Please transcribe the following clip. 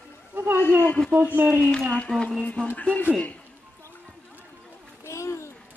Een 5-jarige vosmerrie, nakomeling van Tintin.